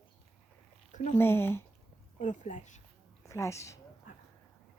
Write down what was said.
Knochen. Nee. Oder Fleisch? Fleisch.